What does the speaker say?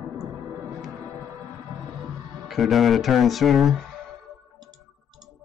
Could have done it a turn sooner.